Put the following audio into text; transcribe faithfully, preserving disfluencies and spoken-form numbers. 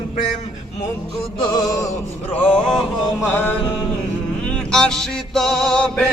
প্রেম মুগ্ধ রহমান আসিত।